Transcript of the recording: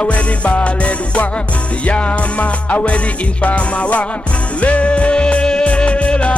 Where the ballad one, the yama, where the informer one. Lela.